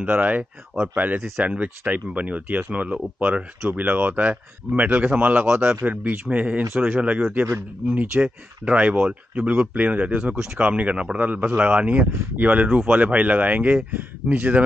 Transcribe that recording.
अंदर आए और पहले से सैंडविच टाइप में बनी होती है, उसमें मतलब ऊपर जो भी लगा होता है मेटल का सामान लगा होता है, फिर बीच में इंसुलेशन लगी होती है, फिर नीचे ड्राई वॉल जो बिल्कुल प्लेन हो जाती है, उसमें कुछ काम नहीं करना पड़ता, बस लगानी है। ये वाले रूफ वाले भाई लगाएंगे, नीचे से।